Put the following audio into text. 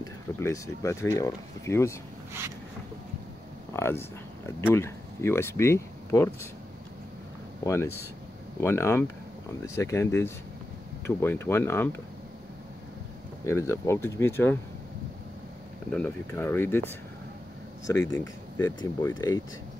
Replace the battery or the fuse. As a dual USB ports, one is 1 amp and the second is 2.1 amp. Here is a voltage meter. I don't know if you can read it. It's reading 13.8.